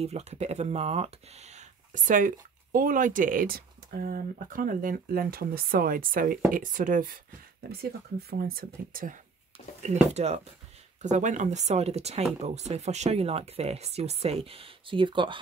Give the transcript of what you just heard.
Like a bit of a mark. So all I did, I kind of leant on the side, so it sort of, let me see if I can find something to lift up, because I went on the side of the table. So if I show you like this, you'll see. So you've got